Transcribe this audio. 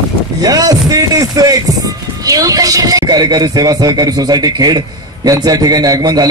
Yes, it is six. कार्यकारी सेवा सहकारी सोसायटी खेड यांच्या ठिकाणी आगमन झाले.